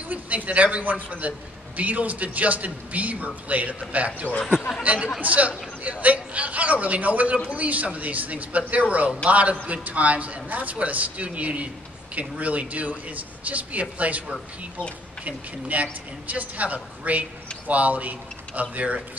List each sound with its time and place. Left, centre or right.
0.1 s a man's voice: right
15.2 s a man's voice: right